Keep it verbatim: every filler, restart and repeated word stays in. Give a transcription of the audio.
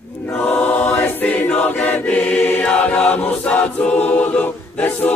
No est inoghe ebbia ch'amus s'azudu de su.